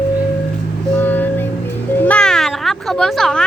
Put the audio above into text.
มาแล้วครับขบวน